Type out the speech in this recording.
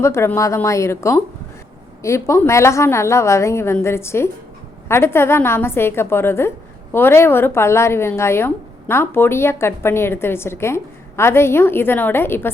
பிரமாதமாக இருக்கும். இப்போ மிளகாய் நல்லா வதங்கி வந்துருச்சு. அடுத்ததாக நாம் சேர்க்க போகிறது ஒரே ஒரு பல்லாரி வெங்காயம் நான் பொடியாக கட் பண்ணி எடுத்து வச்சுருக்கேன். அதையும் இதனோட இப்போ.